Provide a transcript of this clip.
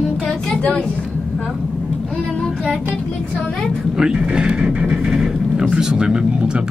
Monté à C'est dingue, hein. On est monté à 4100 mètres. Oui. Et en plus, on est même monté un peu.